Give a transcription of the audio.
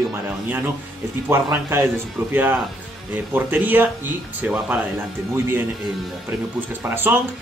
Maradoniano. El tipo arranca desde su propia portería y se va para adelante. Muy bien el premio Puskás para Song.